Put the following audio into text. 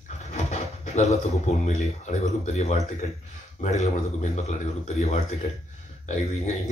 நல்ல தொகுப்பு உண்மையிலேயே. அனைவருக்கும் பெரிய வாழ்த்துக்கள். மேடையில் அமர்ந்திருக்கும் மேன்மக்கள் அனைவருக்கும் பெரிய வாழ்த்துக்கள். இது இங்கே.